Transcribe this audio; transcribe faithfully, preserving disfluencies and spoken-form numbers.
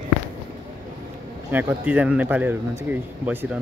यहाँ कतिजना नेपालीहरू हुनुहुन्छ कि बसिरहनु।